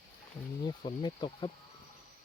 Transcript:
วันนี้ฝนไม่ตกครับ